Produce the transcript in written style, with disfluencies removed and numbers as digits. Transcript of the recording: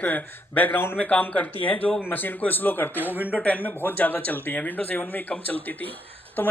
Background में काम करती हैं जो मशीन को स्लो करती है। वो विंडो 10 में बहुत ज़्यादा चलती हैं, विंडो 7 में कम चलती थी। तो।